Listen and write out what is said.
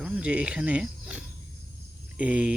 যে এখানে এই।